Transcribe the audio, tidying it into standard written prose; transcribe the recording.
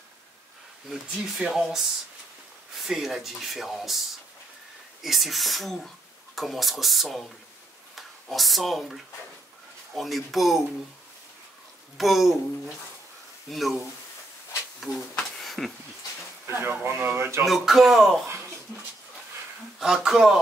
Nos différences font la différence. Et c'est fou comment on se ressemble. Ensemble, on est beau, beau, nos beaux. Je vais prendre ma voiture. Nos corps, raccords.